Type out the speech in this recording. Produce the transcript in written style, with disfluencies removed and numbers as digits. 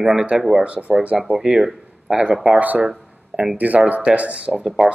Run it everywhere. So for example, here I have a parser, and these are the tests of the parser.